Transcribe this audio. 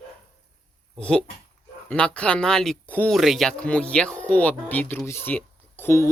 На каналі Кури як моє хобі, друзі.